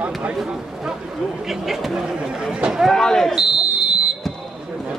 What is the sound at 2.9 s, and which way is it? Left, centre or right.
Speech, centre.